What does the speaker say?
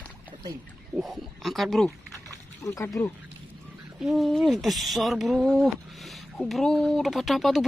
Angkat bro. Angkat bro. Besar bro. Bro, dapat apa tuh?